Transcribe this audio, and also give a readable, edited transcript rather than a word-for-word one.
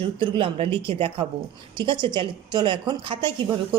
উত্তরগুলো আমরা লিখে দেখাবো। ঠিক আছে, চলো এখন খাতায় কীভাবে।